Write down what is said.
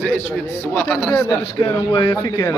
زائد شوية الزواقات. دابا باش كان هو في كان.